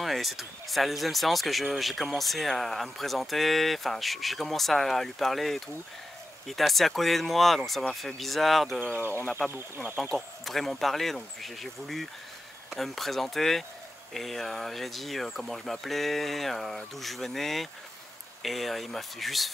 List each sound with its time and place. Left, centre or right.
0.0 s speech: centre
9.5 s speech: right
10.0 s speech: centre